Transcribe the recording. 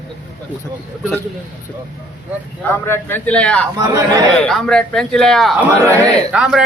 Comrade Penchalaiah, comrade Penchalaiah, comrade.